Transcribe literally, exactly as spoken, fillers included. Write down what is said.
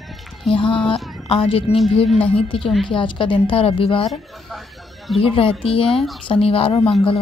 यहाँ आज इतनी भीड़ नहीं थी क्योंकि आज का दिन था रविवार। भीड़ रहती है शनिवार और मंगलवार।